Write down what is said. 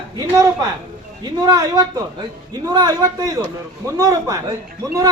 200 ರೂಪಾಯಿ, 250, 255, 300 ರೂಪಾಯಿ, 300.